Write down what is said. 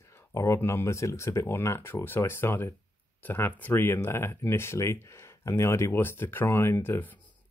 are odd numbers, it looks a bit more natural. So I started to have 3 in there initially, and the idea was to kind of